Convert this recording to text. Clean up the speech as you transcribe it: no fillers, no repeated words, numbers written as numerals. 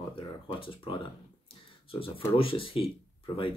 They're our hottest product. So it's a ferocious heat provided.